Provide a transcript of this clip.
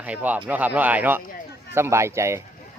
ให้พร้อมเนาะครับเนาะอ้ายเนาะสำบายใจ